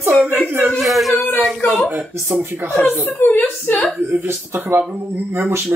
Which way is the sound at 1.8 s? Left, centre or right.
Right.